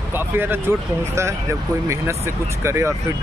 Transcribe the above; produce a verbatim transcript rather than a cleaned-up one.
काफ़ी ज़्यादा चोट पहुंचता है जब कोई मेहनत से कुछ करे और फिर।